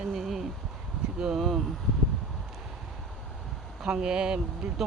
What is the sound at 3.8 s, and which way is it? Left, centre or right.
Speech, centre.